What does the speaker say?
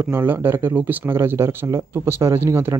4ல் director Lokesh Kanagaraj டைரக்ஷனில் super star Rajinikanth.